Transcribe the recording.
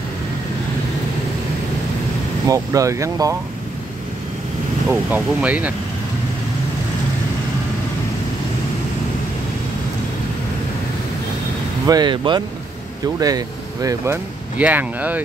Một đời gắn bó. Ồ, cầu Phú Mỹ nè. Về bến, chủ đề về bến vàng ơi.